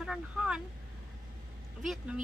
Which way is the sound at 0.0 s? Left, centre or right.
Centre.